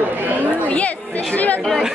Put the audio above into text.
Yes, she was.